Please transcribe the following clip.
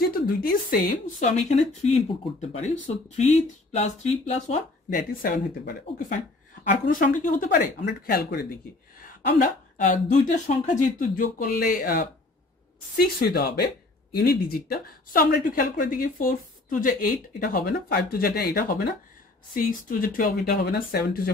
যেহেতু দুইটাই same, so আমি এখানে 3 ইনপুট করতে পারি। So 3 plus 3 plus 1, that is 7 হতে পারে। Okay fine. আর কোনো সংখ্যা কি হতে পারে? আমরা একটু খেয়াল করে দেখি। আমরা দুইটা সংখ্যা যেহেতু যোগ করলে 6 হইতে হবে ইউনিট ডিজিটটা, সো আমরা একটু খেয়াল করে দেখি 4 2 যে 8 এটা হবে না, 5 2 যে 10 এটা হবে না, 6 2 যে 12 এটা হবে না, 7 2 যে